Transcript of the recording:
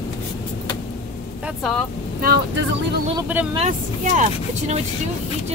That's all. Now, does it leave a little bit of mess? Yeah, but you know what you do? You just